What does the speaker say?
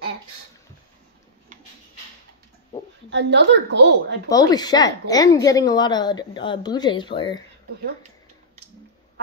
X. Another gold. Bo Bichette, and getting a lot of Blue Jays player. Mm-hmm.